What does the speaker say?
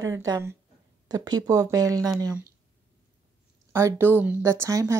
Them, the people of Babylonia, are doomed. The time has